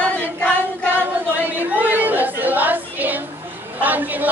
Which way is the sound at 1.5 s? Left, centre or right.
Right.